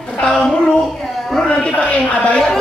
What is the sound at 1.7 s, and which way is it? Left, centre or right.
Speech, left.